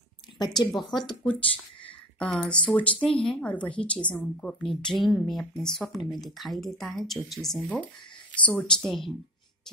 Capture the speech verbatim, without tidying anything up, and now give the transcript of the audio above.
बच्चे बहुत कुछ आ, सोचते हैं और वही चीज़ें उनको अपने ड्रीम में, अपने स्वप्न में दिखाई देता है, जो चीज़ें वो सोचते हैं।